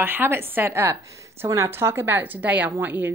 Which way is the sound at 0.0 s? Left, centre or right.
Right.